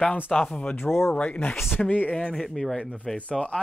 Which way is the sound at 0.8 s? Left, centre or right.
Left.